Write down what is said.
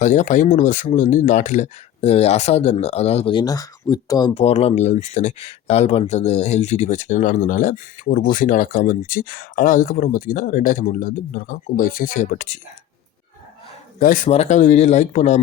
பார்த்தீங்கன்னா 13 வருஷங்கள் வந்து நாட்டில் அசாதாரண, அதாவது பார்த்தீங்கன்னா யுத்தம் போரெலாம் இருந்துச்சு தானே, யாழ்ப்பாணத்தில் அந்த எல்டிடி பிரச்சனை நடந்ததுனால ஒரு பூசையும் நடக்காமல் இருந்துச்சு. ஆனால் அதுக்கப்புறம் பார்த்தீங்கன்னா 2003 வந்து இன்னொரு கும்பாபிஷேகம் செய்யப்பட்டுச்சு. கைஸ், மறக்காம வீடியோ லைக் பண்ணாமல்.